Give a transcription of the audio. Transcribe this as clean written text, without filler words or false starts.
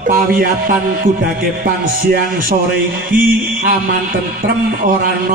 Pawiyatan kuda kepang siang sore iki aman tentrem, ora.